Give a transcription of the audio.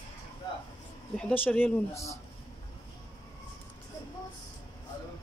ب11 ريال ونص.